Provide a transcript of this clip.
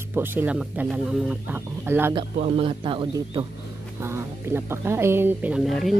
Po sila magdala ng mga tao. Alaga po ang mga tao dito. Pinapakain, pinamerienda.